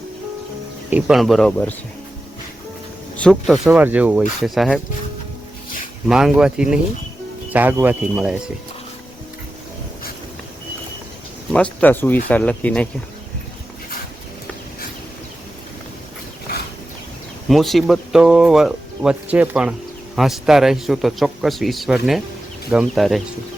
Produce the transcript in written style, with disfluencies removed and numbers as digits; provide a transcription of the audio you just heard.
એ પણ બરોબર છે. સુખ તો સવાર જેવું હોય છે સાહેબ, માંગવાથી નહીં, જાગવાથી મળે છે. મસ્ત સુવિચાર લખી નાખ્યા. મુસીબત તો વચ્ચે પણ હસતા રહીશું તો ચોક્કસ ઈશ્વરને ગમતા રહીશું.